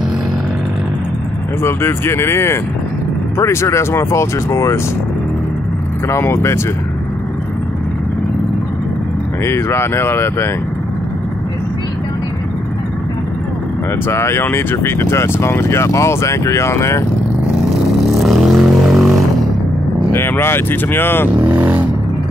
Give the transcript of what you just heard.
This little dude's getting it in. Pretty sure that's one of Fulcher's boys. Can almost bet you. And he's riding the hell out of that thing. His feet don't even touch that floor. That's all right, you don't need your feet to touch as long as you got balls to anchor you on there. Damn right, teach them young.